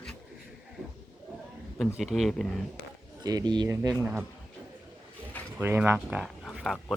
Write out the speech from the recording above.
เป็นสิเทเป็นเจดีย์เทิงๆนะครับ ผู้ใดมักก็ฝากกด